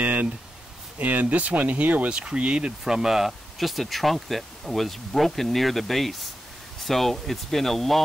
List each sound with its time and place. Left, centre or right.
0.0 s a sound: right
0.9 s speech: right
2.0 s speech: right
2.8 s speech: centre